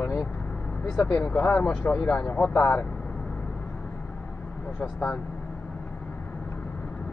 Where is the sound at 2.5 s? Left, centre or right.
Left.